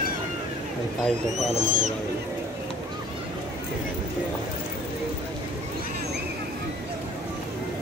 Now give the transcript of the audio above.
Ayan tayo kung paano magawa yun. Ayan, ito.